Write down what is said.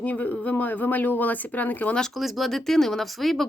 Вимальовувала ці пряники. Вона ж колись була дитиною, вона в своїй бабусі.